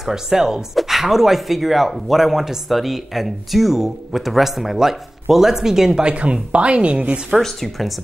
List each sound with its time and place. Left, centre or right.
0.0 s speech: centre
6.0 s speech: right
7.4 s speech: centre